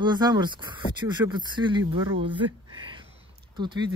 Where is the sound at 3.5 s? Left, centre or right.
Centre.